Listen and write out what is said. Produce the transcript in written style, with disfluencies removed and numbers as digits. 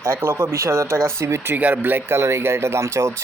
1,20,000 টাকা CB trigger black colour এই গাড়িটার দাম চা হচ্ছে।